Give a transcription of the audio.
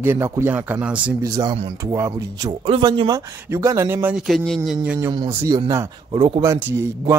Genda kulyankana nsimbi za muntu wa bulijjo. Oluvannyuma Uganda nemanyika ennyo ennyo ennyo nnyo mu nsi yonna olw'okuba nti.